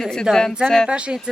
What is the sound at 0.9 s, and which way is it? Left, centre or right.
Speech, centre.